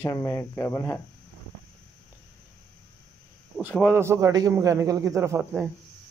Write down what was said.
में कैबिन है। उसके बाद दोस्तों गाड़ी के मैकेनिकल की तरफ आते हैं।